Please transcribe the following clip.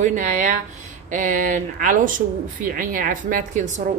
Goynayaa caloosha, wuu u fiican yahay, caafimaadkeeda saro.